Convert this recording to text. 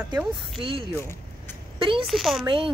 Ter um filho, principalmente.